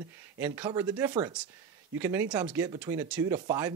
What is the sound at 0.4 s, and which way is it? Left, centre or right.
Speech, centre.